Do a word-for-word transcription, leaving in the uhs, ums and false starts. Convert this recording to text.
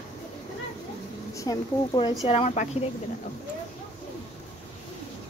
Shampoo করেছি। আর আমার পাখি দেখবে, দাঁড়াও।